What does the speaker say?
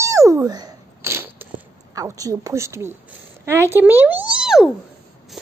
you. Ouch, you pushed me. I can marry you.